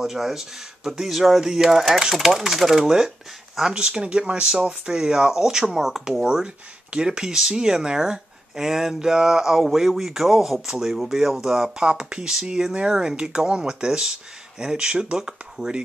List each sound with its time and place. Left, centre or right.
0.0 s speech: centre